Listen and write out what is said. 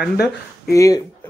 And A.